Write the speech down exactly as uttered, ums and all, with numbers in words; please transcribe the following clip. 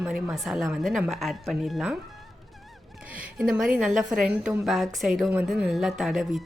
மாதிரி மசாலா வந்து நம்ம ஆட் பண்ணிடலாம். இந்த மாதிரி நல்லா ஃப்ரண்ட்டும் பேக் சைடும் வந்து நல்லா தடவி.